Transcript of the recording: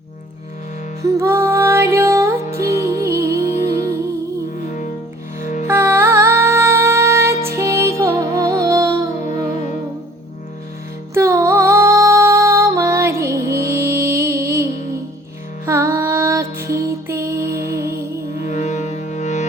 বলো কি আছে গো তোমারি আখিতে?